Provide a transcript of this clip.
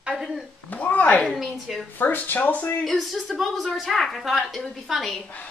I didn't. Why? I didn't mean to. First Chelsea? It was just a Bulbasaur attack. I thought it would be funny.